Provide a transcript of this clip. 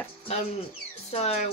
So.